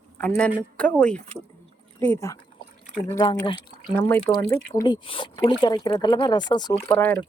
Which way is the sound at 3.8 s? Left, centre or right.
Centre.